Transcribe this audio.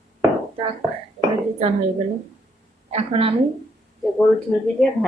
তাক ভেজে হয়ে গেল। এখন আমি যে গরুর চর্বি দিয়ে।